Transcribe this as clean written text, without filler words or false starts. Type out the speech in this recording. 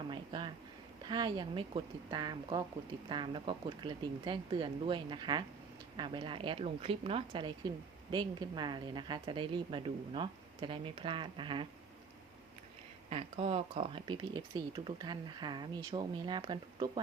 ใหม่ก็ถ้ายังไม่กดติดตามก็กดติดตามแล้วก็กดกระดิ่งแจ้งเตือนด้วยนะคะ เวลาแอดลงคลิปเนาะจะได้ขึ้นเด้งขึ้นมาเลยนะคะ จะได้รีบมาดูเนาะจะได้ไม่พลาดนะคะ ก็ขอให้พี่ๆ FC ทุกๆท่านนะคะ มีโชคมีลาภกันทุกๆวัน